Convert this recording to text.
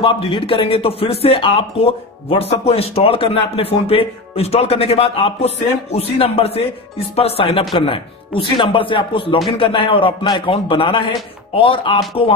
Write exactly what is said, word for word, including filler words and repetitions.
आप डिलीट करेंगे तो फिर से आपको व्हाट्सएप को इंस्टॉल करना है अपने फोन पे। इंस्टॉल करने के बाद आपको सेम उसी नंबर से इस पर साइन अप करना है, उसी नंबर से आपको लॉगिन करना है और अपना अकाउंट बनाना है और आपको।